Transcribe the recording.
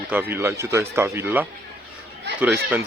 Ta willa i czy to jest ta willa, w której spędza.